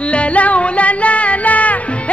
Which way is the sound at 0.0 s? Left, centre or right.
Left.